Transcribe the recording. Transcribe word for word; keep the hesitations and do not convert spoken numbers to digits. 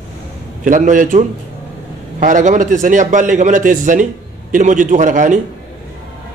Filannoo jechuun haadha gamana teessisanii, abbaallee gamana teessisanii, ilmoo jidduu kana kaanii.